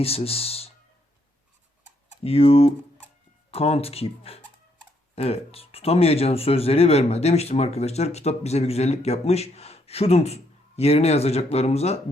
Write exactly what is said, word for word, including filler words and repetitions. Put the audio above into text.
You can't keep. Evet. Tutamayacağın sözleri verme. Demiştim arkadaşlar. Kitap bize bir güzellik yapmış. Shouldn't yerine yazacaklarımıza.